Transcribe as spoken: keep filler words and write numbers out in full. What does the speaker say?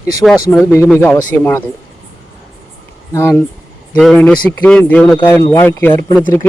விசுவாசம் என்பது மிக மிக அவசியமானது. நான் தேவனை நேசிக்கிறேன், தேவனுக்காக என் வாழ்க்கையை அர்ப்பணித்திருக்கிறேன்.